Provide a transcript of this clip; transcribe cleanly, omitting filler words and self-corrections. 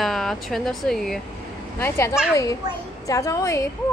啊，全都是鱼，来假装喂鱼，假装喂鱼。